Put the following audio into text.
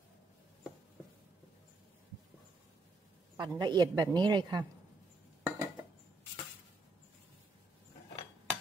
ปั่นละเอียดแบบนี้เลยค่ะ